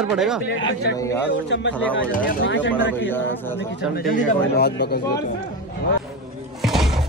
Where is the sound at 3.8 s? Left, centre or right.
Left.